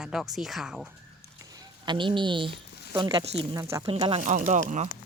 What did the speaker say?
ดอกสีขาว อันนี้มีต้นกระถินนำจ้ะ เพิ่นกำลังออกดอกเนาะ